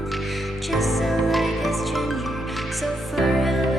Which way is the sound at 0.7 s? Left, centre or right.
Centre.